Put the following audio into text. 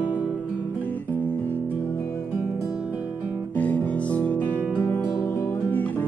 Di vita, vieni su di noi.